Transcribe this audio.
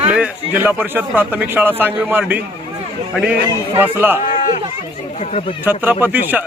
आपले जिल्हा परिषद प्राथमिक शाळा सांगवी मार्डी आणि मसला छत्रपती.